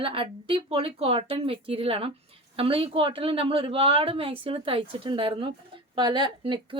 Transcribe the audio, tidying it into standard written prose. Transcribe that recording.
നല്ല അടിപൊളി കോട്ടൺ മെറ്റീരിയലാണ്. നമ്മൾ ഈ കോട്ടണിൽ നമ്മൾ ഒരുപാട് മാക്സികൾ തയ്ച്ചിട്ടുണ്ടായിരുന്നു. പല നെക്ക്.